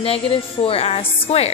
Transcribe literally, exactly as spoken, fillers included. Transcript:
Negative four i squared.